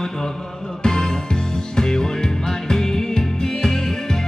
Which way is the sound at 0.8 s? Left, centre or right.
Centre.